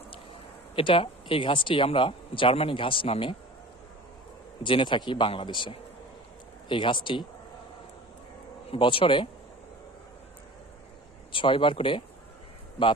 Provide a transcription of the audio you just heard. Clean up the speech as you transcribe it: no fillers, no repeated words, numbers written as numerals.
এই ঘাসটি আমরা জার্মানি ঘাস নামে জেনে থাকি বাংলাদেশে। এই ঘাসটি বছরে 6 বার করে বা